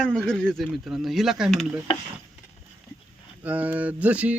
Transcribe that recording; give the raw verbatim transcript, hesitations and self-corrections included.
सांगणं गरजेचं आहे मित्रांनो. हिला काय म्हणलं, अं, जशी.